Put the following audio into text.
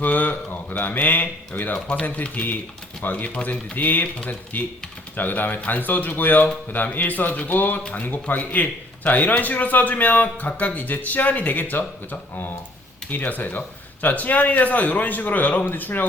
그 다음에 여기다가 %d 곱하기 %d %d. 자, 그 다음에 단 써주고요. 그 다음에 1 써주고 단 곱하기 1. 자, 이런 식으로 써주면 각각 이제 치환이 되겠죠. 그죠? 1이라 써야죠. 자, 치환이 돼서 이런 식으로 여러분들이 출력을.